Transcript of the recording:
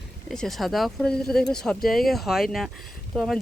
সাদা অপরাজিতাটা দেখবে সব জায়গায় হয় না, তো আমার।